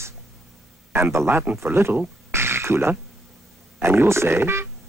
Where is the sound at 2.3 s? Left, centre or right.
Right.